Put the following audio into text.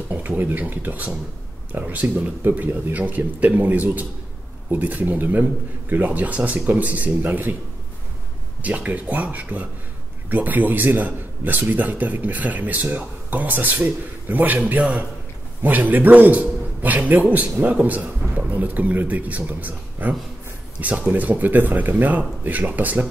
Entouré de gens qui te ressemblent. Alors je sais que dans notre peuple, il y a des gens qui aiment tellement les autres au détriment d'eux-mêmes que leur dire ça, c'est comme si c'est une dinguerie. Dire que quoi, je dois prioriser la solidarité avec mes frères et mes sœurs. Comment ça se fait? Mais moi j'aime bien, moi j'aime les blondes, moi j'aime les rousses. Il y en a comme ça, dans notre communauté qui sont comme ça. Hein? Ils se reconnaîtront peut-être à la caméra et je leur passe la